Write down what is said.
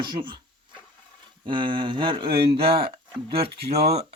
Her öğünde 4 kilo.